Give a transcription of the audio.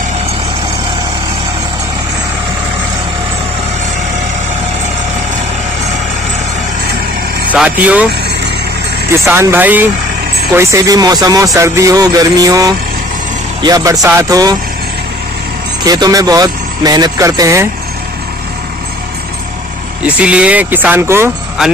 साथियों, किसान भाई कोई से भी मौसम हो, सर्दी हो, गर्मी हो या बरसात हो, खेतों में बहुत मेहनत करते हैं। इसीलिए किसान को अन्न।